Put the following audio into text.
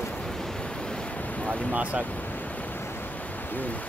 Mga alimasag. Yun.